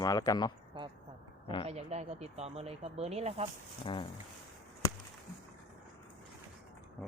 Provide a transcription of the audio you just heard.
มาแล้วกันเนาะ ครับครับถ้าใครอยากได้ก็ติดต่อมาเลยครับ เบอร์นี้แหละครับ อ่า